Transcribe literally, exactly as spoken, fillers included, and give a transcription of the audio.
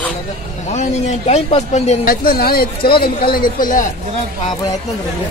மாமா, நீங்கள் time pass பண்ணிட்டு எத்தனை நானே செவ்வாய்க்கிழமை காலையில் இங்கே இருப்பேன்ல, அப்புறம் எத்தனை வந்துடுறேன்.